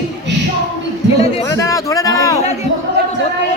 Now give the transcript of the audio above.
সমৃদ্ধ। ধরে দাঁড়াও, ধরে দাঁড়াও। ধন্যবাদ জানাই।